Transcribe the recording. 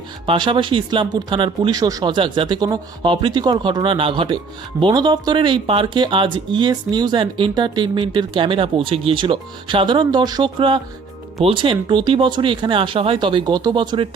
পাশাপাশি ইসলামপুর থানার পুলিশও সজাগ, যাতে কোনো অপ্রীতিকর ঘটনা না ঘটে। বন দপ্তরের এই পার্কে আজ ES news and এন্টারটেইনমেন্টের camera পৌঁছে গিয়েছিল। সাধারণ দর্শকরা বলছেন, প্রতি বছরই এখানে আসা হয়, তবে গত বছরের